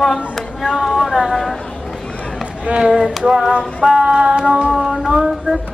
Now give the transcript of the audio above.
Señora, que tu amparo nos.